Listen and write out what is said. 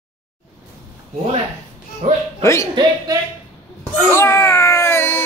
โหแหละเฮ้ย เฮ้ย เด็กเด็ก เฮ้ย